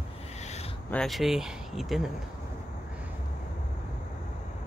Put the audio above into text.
But actually, he didn't.